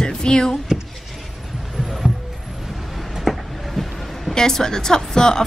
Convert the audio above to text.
The view. That's what the top floor of